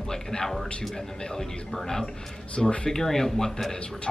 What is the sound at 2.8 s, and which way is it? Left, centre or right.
Speech, centre.